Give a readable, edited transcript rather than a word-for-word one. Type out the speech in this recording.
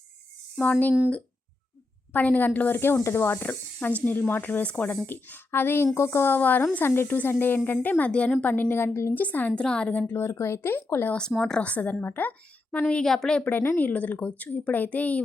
Morning 12 గంటల వరకే ఉంటుంది వాటర్, మంచినీళ్ళు మోటార్ వేసుకోవడానికి. అదే ఇంకొక వారం Sunday to Sunday ఏంటంటే మధ్యాహ్నం 12 గంటల నుంచి సాయంత్రం 6 గంటల వరకు అయితే కుళాయి మోటార్ వస్తుంది అనమాట. మనం ఈ గ్యాప్లో ఎప్పుడైనా నీళ్ళు వదులుకోవచ్చు. ఇప్పుడైతే ఈ